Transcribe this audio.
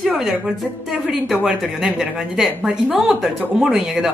しようみたいな、これ絶対不倫って思われてるよねみたいな感じで、まあ今思ったらちょっとおもろいんやけど。